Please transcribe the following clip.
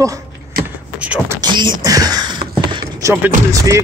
Let's drop the key. Jump into this vehicle.